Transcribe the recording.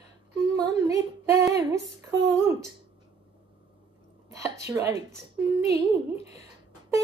Mummy Bear is cold. That's right, me.